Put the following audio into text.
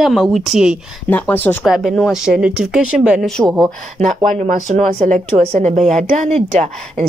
Ma wotie na wasubscribe na wahyɛ notification bell no so wɔ hɔ na wanwoma so na waselect wɔ sɛ na ɛbɛyɛ ada ne da.